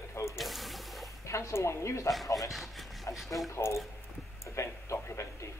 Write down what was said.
Of code here. Can someone use that promise and still call event.preventDefault?